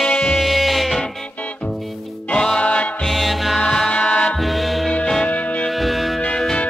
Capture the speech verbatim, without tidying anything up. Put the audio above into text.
What can I do?